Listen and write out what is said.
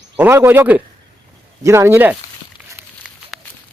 ഒന്നാൾ കോരിയോക്ക്. ഇജ്ജ് നനഞ്ഞില്ലേ?